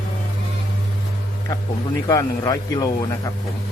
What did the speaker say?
ครับผมรุ่นนี้ก็ 100 กิโลนะครับผม